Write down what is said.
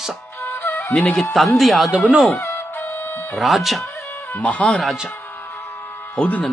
ನಿನಗೆ ತಂದೆಯಾದವನು ರಾಜ, ಮಹಾರಾಜ. ಹೌದು. ನನ್ನ.